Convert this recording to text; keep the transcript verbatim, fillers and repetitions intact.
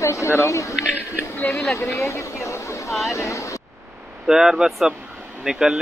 इधर आओ। इसलिए भी लग रही है क्योंकि अभी बुखार है। तो यार बस अब निकलने।